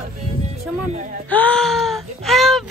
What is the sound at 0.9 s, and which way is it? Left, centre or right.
Speech, right.